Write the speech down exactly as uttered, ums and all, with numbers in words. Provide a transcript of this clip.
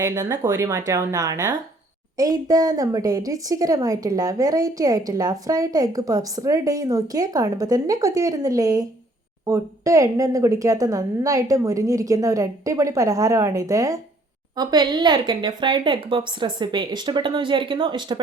നിന്ന് കോരി മാറ്റാവുന്നതാണ്. ഇത് നമ്മുടെ രുചികരമായിട്ടുള്ള വെറൈറ്റി ആയിട്ടുള്ള fried egg puffs ready. നോക്കിയേ, കാണുമ്പോൾ തന്നെ കൊതി വരുന്നില്ലേ? ഒട്ടും എണ്ണയൊന്നും കുടിക്കാത്ത നന്നായിട്ട് മുരിഞ്ഞിരിക്കുന്ന ഒരു അടിപൊളി പലഹാരമാണിത്. അപ്പോൾ എല്ലാവർക്കും എന്റെ fried egg puffs recipe ഇഷ്ടപ്പെട്ടെന്ന് വിചാരിക്കുന്നു. ഇഷ്ടപ്പെട്ട.